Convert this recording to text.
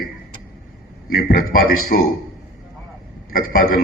ప్రతిపాదిస్తూ ప్రతిపాదన.